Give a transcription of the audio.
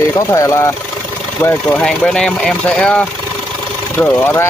Thì có thể là về cửa hàng bên em, em sẽ rửa ra.